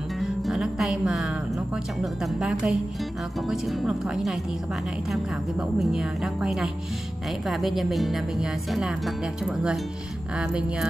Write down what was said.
Lắc tay mà nó có trọng lượng tầm 3 cây, có cái chữ Phúc Lộc Thọ như này thì các bạn hãy tham khảo cái mẫu mình đang quay này. Đấy, và bên nhà mình là mình sẽ làm bạc đẹp cho mọi người. Mình.